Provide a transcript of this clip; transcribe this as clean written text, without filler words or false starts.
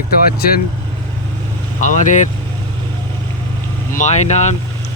দেখতে পাচ্ছেন আমাদের মাইনান।